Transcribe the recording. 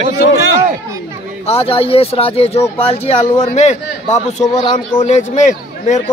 आज IAS Rajesh Jogpal जी अलवर में बाबू Shobharam college में मेरे को।